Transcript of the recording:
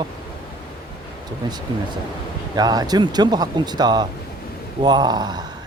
접근시키면서. 야, 지금 전부 학꽁치다. 와.